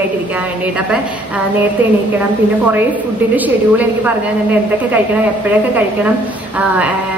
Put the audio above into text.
ആയിട്ടിരിക്കാൻ വേണ്ടിയിട്ട്. അപ്പം നേരത്തെ എണീക്കണം. പിന്നെ കുറേ ഫുഡിന്റെ ഷെഡ്യൂൾ എനിക്ക് പറഞ്ഞു തന്നിട്ടുണ്ട്, എന്തൊക്കെ കഴിക്കണം, എപ്പോഴൊക്കെ കഴിക്കണം.